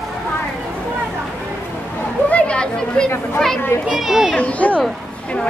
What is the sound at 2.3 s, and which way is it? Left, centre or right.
Chatter, centre.